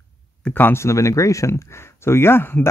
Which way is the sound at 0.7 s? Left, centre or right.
Left.